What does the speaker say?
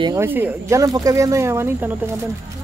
Bien, hoy sí, ya lo enfoqué bien, doña Vanita, no tenga pena.